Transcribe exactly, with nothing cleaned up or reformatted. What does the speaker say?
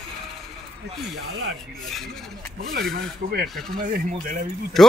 E tu gliela allarghi là dentro. Ma quella rimane scoperta, è come te mo te levi tutta.